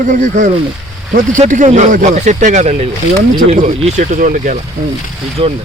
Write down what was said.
కాయలు ఉన్నాయి ప్రతి చెట్టుకి ఉంది. ఒక చెట్టే కాదండి, ఇదిగో. అన్ని చెట్లు. ఈ చెట్టు చూడండి గెల, ఇది చూడండి.